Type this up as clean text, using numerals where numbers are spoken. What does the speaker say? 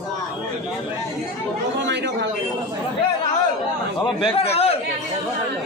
অলপ বেক।